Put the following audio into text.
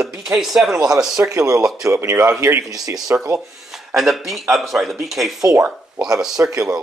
The BK7 will have a circular look to it. When you're out here, you can just see a circle. And the BK4 will have a circular